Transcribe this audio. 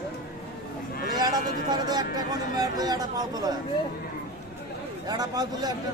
এটা যদি থাকে তো একটা কোন একটা পাও তোলা, একটা পাও তুলে একটা।